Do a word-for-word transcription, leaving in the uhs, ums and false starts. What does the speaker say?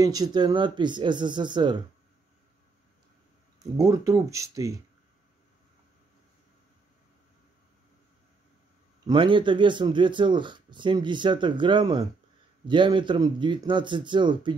Венчатая надпись СССР. Гур трубчатый. Монета весом две целых семь десятых грамма, диаметром девятнадцать целых.